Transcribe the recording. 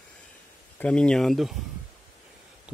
Caminhando.